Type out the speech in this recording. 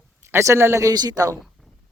Ay, saan lalagay yung sitaw?